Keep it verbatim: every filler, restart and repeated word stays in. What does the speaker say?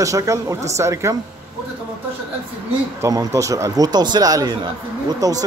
شكل قلت السعر كام؟ قلت تمنتاشر ألف جنيه. تمنتاشر ألف والتوصيل علينا، والتوصيل.